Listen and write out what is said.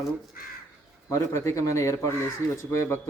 మరియు ప్రత్యేకమైన ఏర్పాట్లు చేసి వచ్చిపోయే భక్తులు.